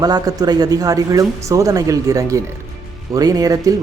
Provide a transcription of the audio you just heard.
அமலாக்கத்துறை அதிகாரிகளும் சோதனையில் இறங்கினர். ஒரே நேரத்தில்.